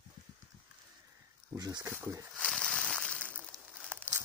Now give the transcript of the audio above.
Ужас какой.